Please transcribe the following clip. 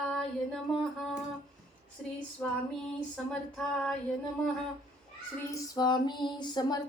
नमः. श्री स्वामी समर्थाय नमः. श्री स्वामी समर्थ.